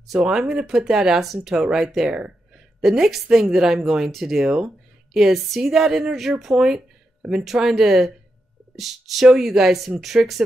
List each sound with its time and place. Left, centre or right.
0.0 s a woman's voice: centre
1.6 s a woman's voice: centre
1.9 s speech: centre
2.1 s a sound: centre
2.8 s a woman's voice: centre